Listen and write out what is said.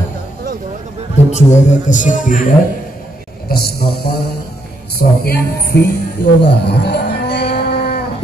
Untuk juara ke-9 atas nama Sofi Viola.